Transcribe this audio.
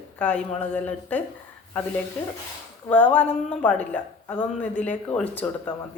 കായ്മുളകെല്ലാം ഇട്ട് അതിലേക്ക് വേവാനൊന്നും പാടില്ല, അതൊന്ന് ഇതിലേക്ക് ഒഴിച്ചു കൊടുത്താൽ മതി.